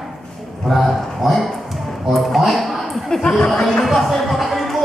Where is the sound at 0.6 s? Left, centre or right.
Centre.